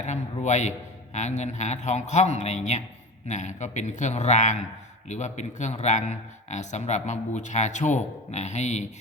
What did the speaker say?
ร่ำรวย หาเงินหาทองคล่องอะไรอย่างเงี้ยนะก็เป็นเครื่องราง หรือว่าเป็นเครื่องรางสำหรับมาบูชาโชคนะให้